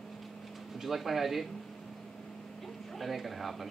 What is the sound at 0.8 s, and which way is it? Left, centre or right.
Speech, centre.